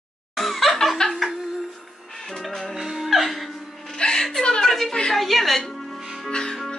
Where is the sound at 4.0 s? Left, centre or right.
Centre.